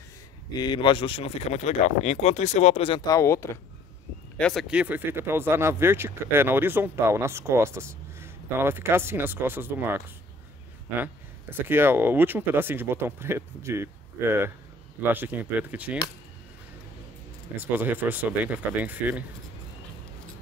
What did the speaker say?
E no ajuste não fica muito legal. Enquanto isso eu vou apresentar a outra. Essa aqui foi feita para usar na vertical, na horizontal, nas costas. Então ela vai ficar assim nas costas do Marcos, né? Essa aqui é o último pedacinho de botão preto, de elastiquinho preto que tinha. Minha esposa reforçou bem para ficar bem firme.